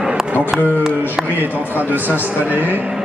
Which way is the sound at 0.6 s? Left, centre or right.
Left.